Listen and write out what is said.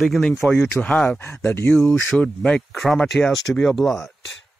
Beginning for you to have, that you should make Chromatias to be your blood.